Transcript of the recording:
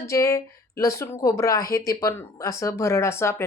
जे लसूण खोबरं आहे ते पण असं भरड असं आपल्याला.